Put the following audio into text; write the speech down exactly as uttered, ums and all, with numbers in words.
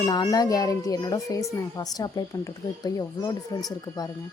நான் தான் கேரண்டி. என்னோடய ஃபேஸ் நான் ஃபஸ்ட்டு அப்ளை பண்ணுறதுக்கு இப்போ எவ்வளோ டிஃப்ரென்ஸ் இருக்குது பாருங்கள்.